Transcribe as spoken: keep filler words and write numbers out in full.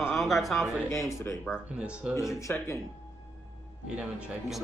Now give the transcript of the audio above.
I don't got time for the games today, bro. In his hood. Did you check in? He didn't even check in.